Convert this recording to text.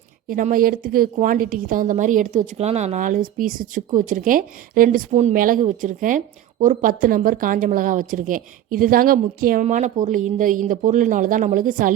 நம்ம எடுத்துக்கு குவான்டிட்டிக்கு தகுந்த மாதிரி எடுத்து வச்சுக்கலாம். நான் 4 பீஸு சுக்கு வச்சுருக்கேன், 2 ஸ்பூன் மிளகு வச்சுருக்கேன், ஒரு 10 நம்பர் காஞ்ச மிளகா வச்சுருக்கேன். இதுதாங்க முக்கியமான பொருள். இந்த பொருள்னால தான் நம்மளுக்கு சளி.